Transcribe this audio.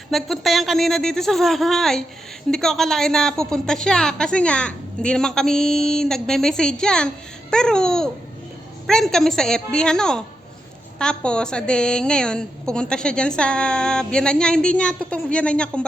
Nagpunta yan kanina dito sa bahay. Hindi ko akalain na pupunta siya kasi nga, hindi naman kami nagme-message yan. Pero, friend kami sa FB, ano? Tapos, ade, ngayon, pumunta siya dyan sa biyanan niya. Hindi niya totoong biyanan niya. Kung